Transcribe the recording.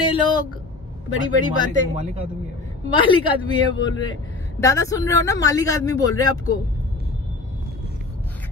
लोग बड़ी बड़ी बातें। मालिक आदमी है, मालिक आदमी है बोल रहे। दादा सुन रहे हो ना, मालिक आदमी बोल रहे आपको।